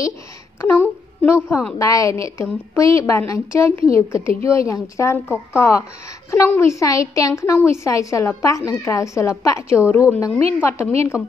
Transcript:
ក្នុងនោះផងដែរ អ្នកទាំងពីរបានអញ្ជើញភ្ញៀវកិត្តិយសយ៉ាងច្រើនកុះករក្នុងវិស័យទាំងក្នុងវិស័យសិល្បៈនិងក្រៅសិល្បៈចូលរួម និងមានវត្តមានកំ